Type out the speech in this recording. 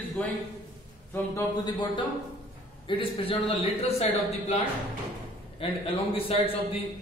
Is going from top to the bottom. It is present on the lateral side of the plant and along the sides of the